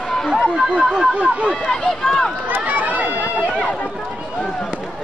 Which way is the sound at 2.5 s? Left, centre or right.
Right.